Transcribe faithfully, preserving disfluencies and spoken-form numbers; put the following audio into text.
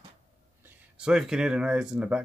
So if you can hear the noise in the back.